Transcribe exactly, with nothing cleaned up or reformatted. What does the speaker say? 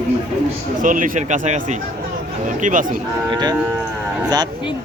চল্লিশের কাছাকাছি। ও, কি বাছুর এটা? জাত?